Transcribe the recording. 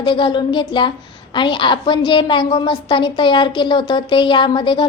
घालून घेतल्या आणि आपण जे मँगो मस्तानी तयार केलं होतं ते यामध्ये घालून.